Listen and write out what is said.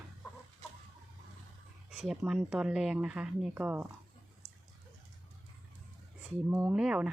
เสียบมันตอนแรงนะคะ นี่ก็4 โมงแล้วนะ